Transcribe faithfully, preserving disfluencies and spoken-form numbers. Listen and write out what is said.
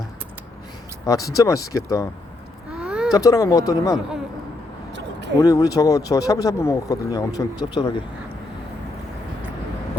아, 진짜 맛있겠다. 짭짤한 거 먹었더니만 어머. 초코케이크. 우리 우리 저거 저 샤브샤브 먹었거든요. 엄청 짭짤하게.